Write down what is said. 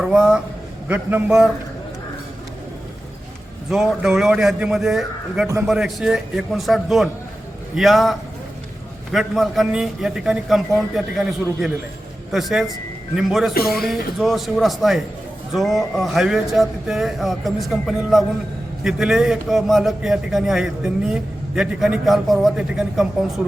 परवा गट नंबर जो ढवळेवाडी हद्दीमध्ये गट नंबर 159-2 या गट मालकांनी या ठिकाणी कंपाऊंड त्या ठिकाणी सुरू केलेलं आहे. तसेच निंभोरे सुरवडी जो शिवरस्ता आहे, जो हायवेच्या तिथे कमीज कंपनीला लागून तिथले एक मालक या ठिकाणी आहेत, त्यांनी या ठिकाणी काल परवा त्या ठिकाणी कंपाऊंड सुरू.